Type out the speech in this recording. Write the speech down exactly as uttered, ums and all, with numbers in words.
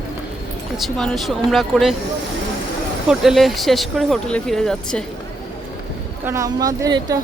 কিছু মানুষ ওমরা করে হোটেলে শেষ করে হোটেলে ফিরে যাচ্ছে, কারণ আমাদের এটা।